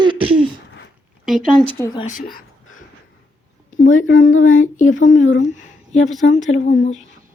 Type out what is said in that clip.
Ekran çıkıyor karşıma. Bu ekranda ben yapamıyorum. Yapsam telefon bozulur.